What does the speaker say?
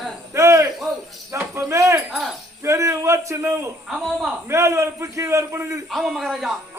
டேய், எப்பவுமே பெரியவங்க சின்னவங்க. ஆமா ஆமா. மேல் வரப்பு கீழ் வரப்பு. ஆமா மகாராஜா.